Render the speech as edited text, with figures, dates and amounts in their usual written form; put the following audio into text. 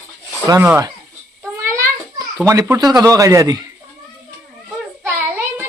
कोणाला? तुम्हाला. तुम्हाला पुरतच का दोघायच्या आधी? पुरता लय.